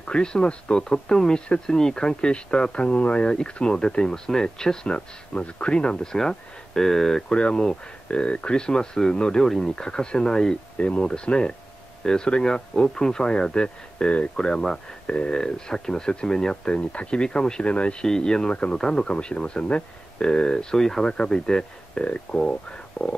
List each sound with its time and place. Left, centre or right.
0.0 s speech: left
3.3 s speech: centre
6.1 s speech: centre
7.2 s speech: left
9.4 s speech: centre
9.8 s speech: left
12.0 s speech: centre
15.4 s speech: centre
16.6 s speech: left
18.0 s speech: centre
19.0 s speech: left
22.0 s speech: left